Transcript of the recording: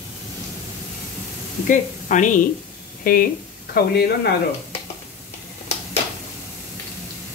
Okay, आणि हे खवलेलं नारळ.